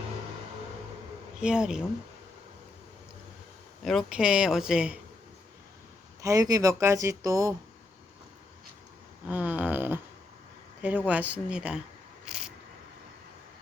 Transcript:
히아리움. 이렇게 어제 다육이 몇 가지 또 데리고 왔습니다.